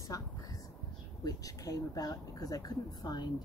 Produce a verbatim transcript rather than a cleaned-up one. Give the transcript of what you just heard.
Sucks, which came about because I couldn't find.